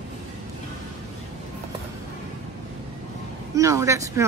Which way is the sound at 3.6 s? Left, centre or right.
Centre.